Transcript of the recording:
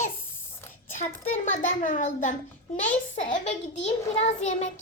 Yes! Çaktırmadan aldım. Neyse, eve gideyim, biraz yemek.